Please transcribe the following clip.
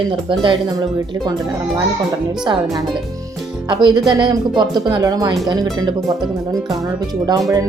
നിർബന്ധമായിട്ട് നമ്മൾ വീട്ടിൽ കൊണ്ടുവരുന്ന, റമദാനിൽ കൊണ്ടുവരുന്ന ഒരു സാധനമാണത്. അപ്പോൾ ഇത് തന്നെ നമുക്ക് പുറത്തിപ്പോൾ നല്ലോണം വാങ്ങിക്കാനും കിട്ടുന്നുണ്ട്. ഇപ്പോൾ പുറത്തൊക്കെ നല്ലോണം കാണാൻ ഇപ്പോൾ ചൂടാകുമ്പോഴേ.